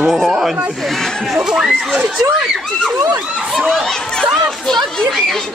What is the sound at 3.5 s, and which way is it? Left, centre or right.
Speech, centre.